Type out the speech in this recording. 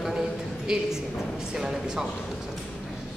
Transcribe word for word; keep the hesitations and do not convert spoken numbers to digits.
Ka neid eeliseid, mis selle läbi saavutatakse.